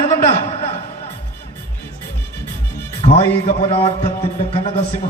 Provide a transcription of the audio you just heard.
വരുന്നുണ്ട്. കായിക പോരാട്ടത്തിന്റെ കനകസിംഹ.